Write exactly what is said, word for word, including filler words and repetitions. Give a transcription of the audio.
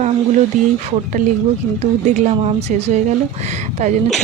আমগুলো দিয়েই ফোরটা লিখবো, কিন্তু দেখলাম আম শেষ হয়ে গেল, তাই জন্য।